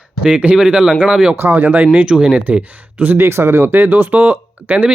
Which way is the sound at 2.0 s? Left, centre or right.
Centre.